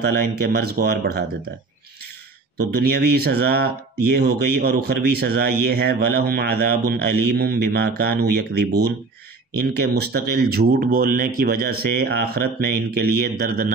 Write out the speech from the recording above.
ताला इनके मर्ज़ को और बढ़ा देता है। तो दुनियावी सज़ा ये हो गई और उखरवी सज़ा ये है, वलहुम अज़ाबुन अलीमुम बिमा कानू यकज़िबून, इनके मुस्तकिल झूठ बोलने की वजह से आखिरत में इनके लिए दर्दनाक।